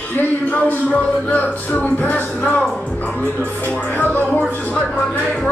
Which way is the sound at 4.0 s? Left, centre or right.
Left.